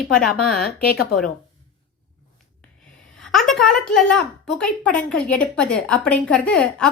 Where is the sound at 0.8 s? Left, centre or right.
Left.